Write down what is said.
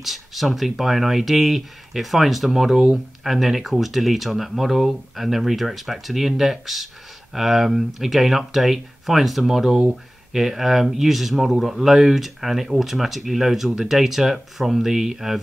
Something by an ID, it finds the model, and then it calls delete on that model and then redirects back to the index. Again, update finds the model, it uses model.load, and it automatically loads all the data from the